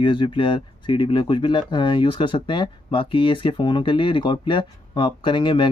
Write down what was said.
USB player, CD player कुछ भी use कर सकते हैं। बाकी ये इसके फ़ोनों के लिए रिकॉर्ड प्लेयर। आप करेंगे।